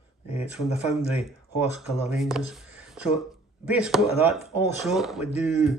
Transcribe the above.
It's from the Foundry horse colour ranges. So base coat of that. Also we do